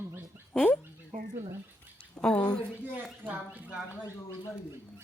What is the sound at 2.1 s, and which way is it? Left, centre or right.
Speech, centre.